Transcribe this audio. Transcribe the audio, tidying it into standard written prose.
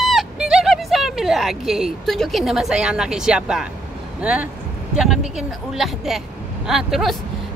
Dia nggak bisa hamil lagi. Tunjukin nama saya anaknya siapa. Hah? Jangan bikin ulah deh. Ah, terus.